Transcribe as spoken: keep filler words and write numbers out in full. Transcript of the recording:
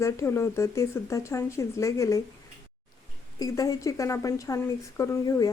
ठेवलं होतं ते सुद्धा छान शिजले गेले. एकदा हे चिकन आपण छान मिक्स करून घेऊया.